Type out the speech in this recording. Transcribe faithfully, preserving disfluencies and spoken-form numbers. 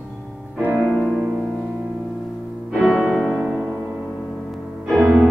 (no speech)